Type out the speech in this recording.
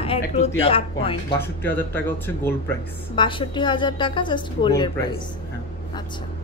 1 রতি 8 পয়েন্ট। 62,000 টাকা হচ্ছে গোল্ড প্রাইস। 62,000 টাকা জাস্ট গোল্ডের প্রাইস। হ্যাঁ। আচ্ছা।